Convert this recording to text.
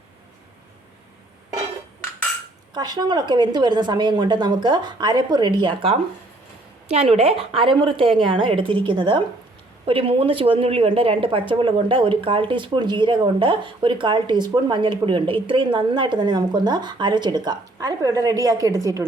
കഷ്ണങ്ങളൊക്കെ വെന്ത് വരുന്ന സമയം കൊണ്ട് നമുക്ക് അരപ്പ് റെഡിയാക്കാം. ഞാനിവിടെ അരമുറി തേങ്ങയാണ് എടുത്തിരിക്കുന്നത്. ഒരു 3 ചുവന്നുള്ളിയുണ്ട്, 2 പച്ചമുളകുണ്ട്, ഒരു 1/4 ടീസ്പൂൺ ജീരകമുണ്ട്, ഒരു 1/4 ടീസ്പൂൺ മഞ്ഞൾപ്പൊടിയുണ്ട്. ഇത്രയും നന്നായിട്ട് തന്നെ നമുക്കൊന്ന് അരച്ചെടുക്കാം. അരപ്പ് ഇവിടെ റെഡിയാക്കി എടുത്തിട്ടുണ്ട്.